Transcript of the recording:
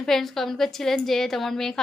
Friends comment করছিলেন যে তোমার মেয়ে।